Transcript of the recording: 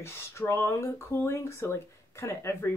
Strong cooling, so like kind of every